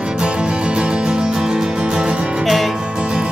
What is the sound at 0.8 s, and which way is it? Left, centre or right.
Music, right.